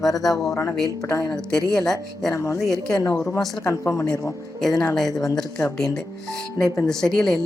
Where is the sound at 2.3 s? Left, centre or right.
Left.